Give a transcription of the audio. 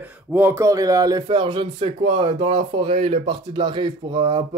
Ou encore il est allé faire je ne sais quoi dans la forêt, il est parti de la rave pour un peu.